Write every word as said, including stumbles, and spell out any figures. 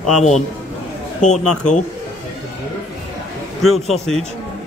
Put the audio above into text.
I want pork knuckle, grilled sausage.